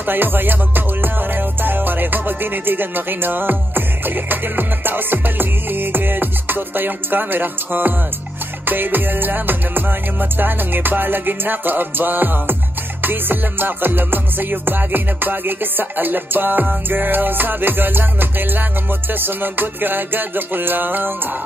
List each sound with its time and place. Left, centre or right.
0.0 s music: right